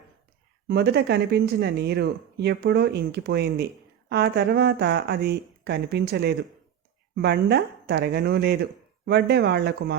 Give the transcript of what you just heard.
మొదట కనిపించిన నీరు ఎప్పుడో ఇంకిపోయింది. ఆ తర్వాత అది కనిపించలేదు. బండ తరగనూ లేదు. వడ్డెవాళ్లకు.